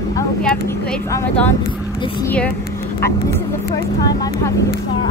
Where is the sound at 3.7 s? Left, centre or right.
Centre.